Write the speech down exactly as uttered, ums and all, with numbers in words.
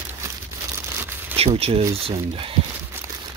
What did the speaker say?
Churches and